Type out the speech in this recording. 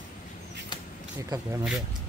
Iˉ kaˆ k'oꞈ ma le.